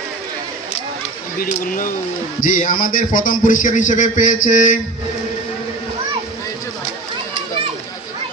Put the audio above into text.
জি, আমাদের প্রথম পুরস্কার হিসেবে পেয়েছে।